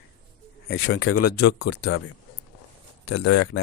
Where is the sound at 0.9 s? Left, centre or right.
Left.